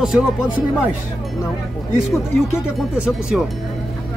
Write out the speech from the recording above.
O senhor não pode subir mais? Não. Porque... Escuta, e o que que aconteceu com o senhor?